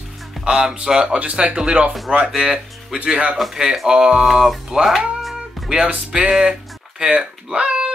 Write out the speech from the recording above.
So I'll just take the lid off right there. We do have a pair of black. We have a spare pair black.